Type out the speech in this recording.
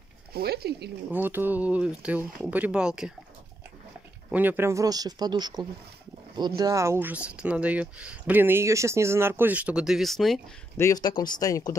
У этой или у... Вот у барибалки. У нее прям вросший в подушку. Вот, да, ужас, это надо ее... Блин, ее сейчас не занаркозишь, только до весны. Да ее в таком состоянии куда...